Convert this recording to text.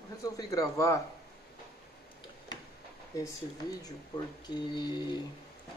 Eu resolvi gravar esse vídeo porque